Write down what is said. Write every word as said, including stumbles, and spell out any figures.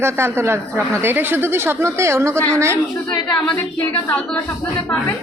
তালতলার স্বপ্নতে। এটা শুধু কি স্বপ্নতে, অন্য কোথাও নাই? শুধু এটা আমাদের খিলগাঁও তালতলা স্বপ্নতে পাবেন।